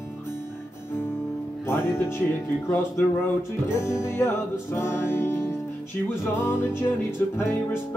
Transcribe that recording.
Why did the chicken cross the road to get to the other side? She was on a journey to pay respect.